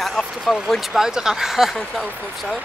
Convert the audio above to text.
Ja, af en toe gewoon een rondje buiten gaan lopen of zo.